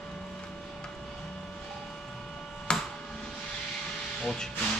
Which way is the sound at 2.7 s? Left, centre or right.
Centre.